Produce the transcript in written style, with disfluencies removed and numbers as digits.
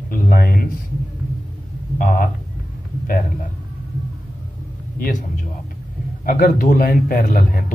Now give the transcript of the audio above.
Lines are parallel. ये समझो आप, अगर दो लाइन पैरेलल हैं।